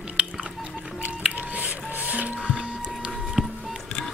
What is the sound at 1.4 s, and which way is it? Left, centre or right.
Music, right.